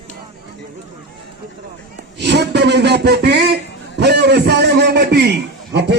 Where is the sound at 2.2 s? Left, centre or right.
Right.